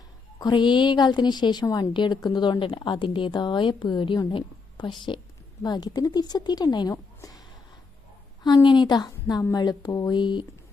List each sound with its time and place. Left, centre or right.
0.3 s a woman's voice: left
5.6 s speech: left
6.9 s a sound: left
8.4 s speech: left
9.0 s a woman's voice: left
10.2 s a woman's voice: left